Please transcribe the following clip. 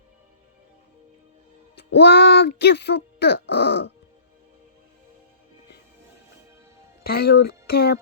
와, 깼었다. 다시 올.